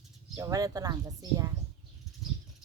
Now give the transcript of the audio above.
เดี๋ยวไว้ในตารางก็เสีย